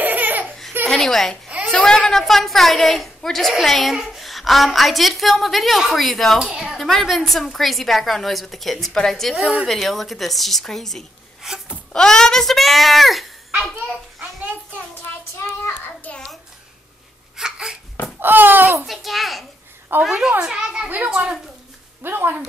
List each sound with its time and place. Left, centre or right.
0.0 s laughter: right
0.8 s a woman's voice: centre
6.4 s a woman's voice: centre
6.8 s a woman's voice: centre
11.4 s speech: centre
11.9 s a child's voice: centre
16.1 s a sound: left
17.4 s a sound: centre
18.2 s a sound: right
18.9 s a woman's voice: centre
19.9 s speech: right
20.4 s a child's voice: centre
22.0 s speech: right